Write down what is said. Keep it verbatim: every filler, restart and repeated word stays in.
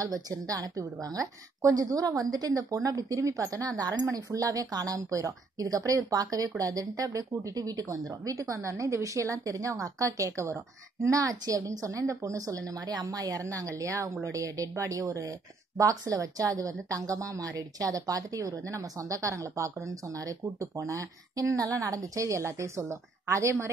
வச்சிருந்து அனுப்பி விடுவாங்க. கொஞ்சம் தூரம் வந்துட்டு இந்த பொண்ணு அப்படி திரும்பி பார்த்தோன்னா அந்த அரண்மனை ஃபுல்லாவே காணாம போயிடும். இதுக்கப்புறம் இவர் பார்க்கவே கூடாதுன்ட்டு அப்படியே கூட்டிட்டு வீட்டுக்கு வந்துடும். வீட்டுக்கு வந்தோடனே இந்த விஷயம்லாம் தெரிஞ்சு அவங்க அக்கா கேட்க வரும், என்ன ஆச்சு அப்படின்னு சொன்னா இந்த பொண்ணு சொல்லு, இந்த மாதிரி அம்மா இறந்தாங்க இல்லையா, அவங்களுடைய டெட் பாடியை ஒரு பாக்ஸில் வச்சா அது வந்து தங்கமாக மாறிடுச்சு. அதை பார்த்துட்டு இவர் வந்து நம்ம சொந்தக்காரங்களை பார்க்கணும்னு சொன்னார், கூப்பிட்டு போனேன், என்னென்னலாம் நடந்துச்சு இது எல்லாத்தையும் சொல்லும். அதே மாதிரி.